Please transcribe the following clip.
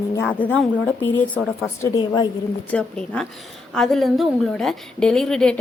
நீங்கள் அதுதான் உங்களோட பீரியட்ஸோட ஃபஸ்ட்டு டேவாக இருந்துச்சு அப்படின்னா அதுலேருந்து உங்களோட டெலிவரி டேட்டை.